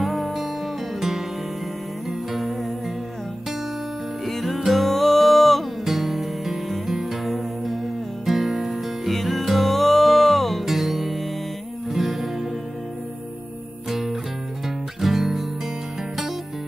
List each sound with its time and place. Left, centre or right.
0.0 s music: centre
2.0 s music: centre
4.3 s music: centre
5.9 s music: centre
10.6 s music: centre
13.8 s music: centre